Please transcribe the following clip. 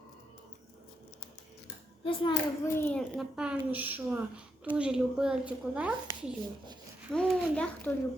Я знаю, ви, напевно, що дуже любили цю колекцію. Ну, дехто любив.